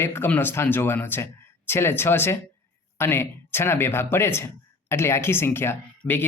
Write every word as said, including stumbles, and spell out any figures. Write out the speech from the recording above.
એકમનો સ્થાન જોવાનો છે. છેલ્લે છ છે અને છના બે ભાગ પડે છે, એટલે આખી સંખ્યા બેકી.